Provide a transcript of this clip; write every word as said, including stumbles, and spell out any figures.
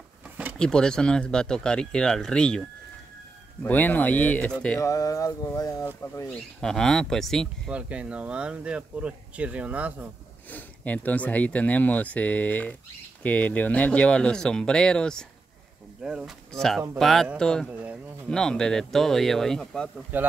Y por eso nos va a tocar ir al río. Bueno, ahí este. Algo, vayan al río. Ajá, pues sí. Porque no van de puro chirrionazo. Entonces ahí tenemos eh, que Leonel lleva los sombreros, sombreros, zapatos, sombreros, no, hombre, de todo lleva ahí. Zapatos.